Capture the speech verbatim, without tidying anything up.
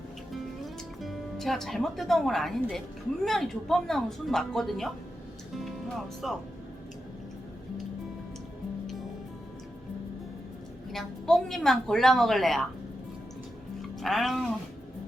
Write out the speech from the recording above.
제가 잘못 뜯어온 건 아닌데 분명히 조팝나무 순 맞거든요? 아, 없어. 그냥 뽕잎만 골라 먹을래요. 아유.